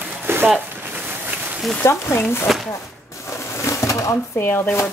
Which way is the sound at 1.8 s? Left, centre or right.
Left.